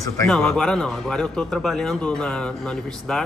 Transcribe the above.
Não, agora não. Agora eu estou trabalhando na universidade.